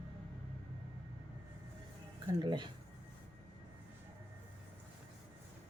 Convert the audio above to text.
കണ്ടില്ലേ?